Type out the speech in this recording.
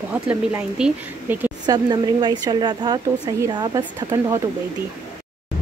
बहुत लंबी लाइन थी, लेकिन सब नंबरिंग वाइज चल रहा था तो सही रहा, बस थकन बहुत हो गई थी।